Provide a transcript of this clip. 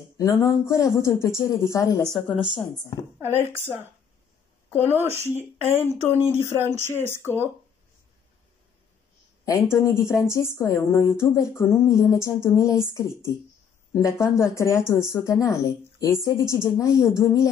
Non ho ancora avuto il piacere di fare la sua conoscenza. Alexa, conosci Anthony Di Francesco? Anthony Di Francesco è uno youtuber con 1.100.000 iscritti. Da quando ha creato il suo canale, il 16 gennaio 2000.